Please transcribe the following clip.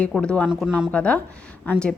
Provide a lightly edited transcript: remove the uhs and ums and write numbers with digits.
కూడదు అనుకున్నాం కదా అని చెప్పి.